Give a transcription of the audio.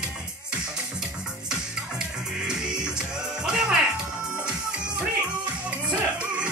5秒前。3、2。